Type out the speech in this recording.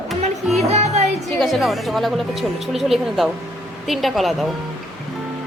আমার খিদা পাইছে। ঠিক আছে, নাও, ওটা কলাগুলোকে ছোলো ছুলে ছুলে এখানে দাও। তিনটা কলা দাও।